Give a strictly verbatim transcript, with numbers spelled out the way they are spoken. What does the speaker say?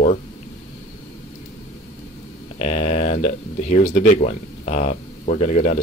And here's the big one. Uh, we're gonna go down to